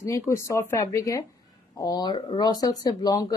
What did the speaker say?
नहीं, कोई soft fabric है और रॉ सिल्क से बिलोंग।